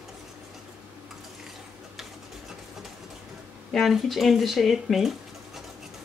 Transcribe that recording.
Yani hiç endişe etmeyin.